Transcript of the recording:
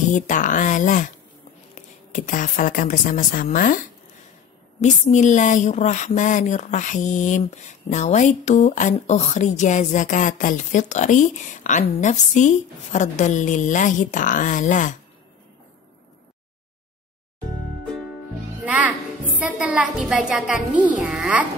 Ta'ala. Kita hafalkan bersama-sama. Bismillahirrahmanirrahim. Nawaitu an ukhrija zakatal fitri an nafsi fardhan lillahi ta'ala. Nah, setelah dibacakan niat,